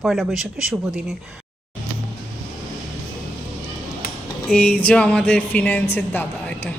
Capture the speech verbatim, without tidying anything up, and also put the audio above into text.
পয়লা বৈশাখের শুভ দিনে। এই যে আমাদের ফিন্যান্সের দাদা এটা।